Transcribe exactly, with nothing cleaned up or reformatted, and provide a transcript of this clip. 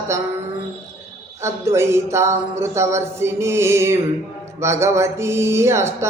అద్వైతామృతవర్షిణీం Bhagavati Ashta.